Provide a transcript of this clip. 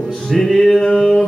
The city of